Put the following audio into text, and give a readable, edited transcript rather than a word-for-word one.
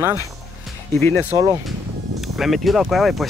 Y vine solo. Me metí en una cueva y pues.